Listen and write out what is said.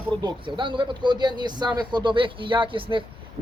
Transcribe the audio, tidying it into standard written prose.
Продукція. В даному випадку один із самих ходових і якісних.